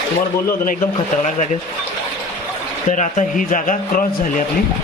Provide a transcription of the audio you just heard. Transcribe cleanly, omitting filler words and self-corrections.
तुम्हाला बोललो होतो ना, एकदम खतरनाक जागेत. तर आता ही जागा क्रॉस झाली आपली.